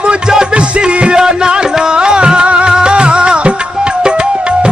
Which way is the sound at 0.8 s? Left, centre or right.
Right.